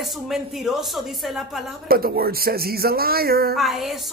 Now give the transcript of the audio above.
Es un mentiroso, dice la palabra. But the word says he's a liar. A eso.